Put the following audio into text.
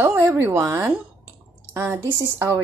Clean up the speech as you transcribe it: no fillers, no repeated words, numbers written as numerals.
Hello everyone, this is our